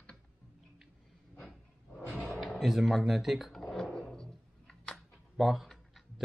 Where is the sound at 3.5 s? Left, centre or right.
Centre.